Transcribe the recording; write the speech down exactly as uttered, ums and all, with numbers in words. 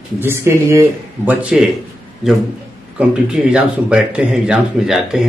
जिसके लिए बच्चे जब कॉम्पिटिटिव एग्जाम्स में बैठते हैं, एग्जाम्स में जाते हैं।